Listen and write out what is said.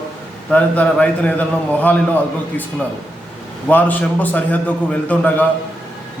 తదితర రైతు నేతలను మొహాలీలో అదుపులోకి తీసుకున్నారు. వారు శంభు సరిహద్దుకు వెళ్తుండగా.